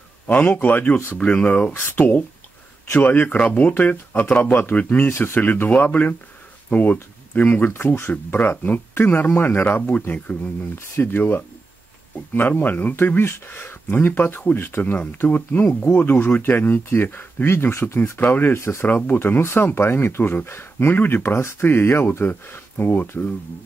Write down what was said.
Оно кладется, блин, в стол. Человек работает, отрабатывает месяц или два, блин. Вот. Ему говорит: слушай, брат, ну ты нормальный работник, все дела. Нормально. Ну ты видишь, ну не подходишь ты нам. Ты вот, ну годы уже у тебя не те. Видим, что ты не справляешься с работой. Ну сам пойми тоже. Мы люди простые. Я вот.